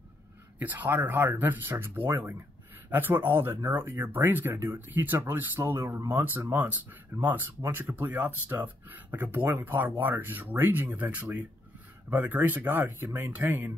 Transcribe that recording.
It gets hotter and hotter, and eventually starts boiling. That's what all the your brain's going to do. It heats up really slowly over months and months and months. Once you're completely off the stuff, like a boiling pot of water, it's just raging eventually. And by the grace of God, you can maintain.